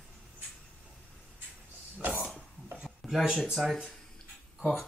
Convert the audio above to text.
So, gleiche Zeit kocht.